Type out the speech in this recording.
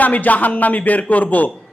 আমি জাহান্নামী বের করব।